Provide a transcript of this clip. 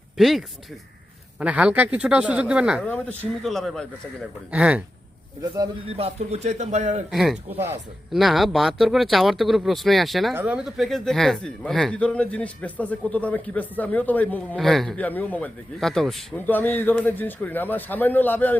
Fixed, মানে হালকা কিছুটাও সুযোগ দিবেন না? কারণ আমি তো সীমিত লাভে ভাই বেচা কিনা করি। এটা তো আমি যদি 72 করে চাইতাম ভাই, আর কোথা আছে? না, 72 করে চাওয়ার তো কোনো প্রশ্নই আসে না। কারণ আমি তো প্যাকেজ দেখতেছি, মানে কি ধরনের জিনিস বেচতেছে, কত দামে কি বেচতেছে, আমিও তো ভাই মোবাইল টিপি, আমিও মোবাইল দেখি। তা তো অবশ্যই। কিন্তু আমি এই ধরনের জিনিস করি না, আমার সামান্য লাভে আমি।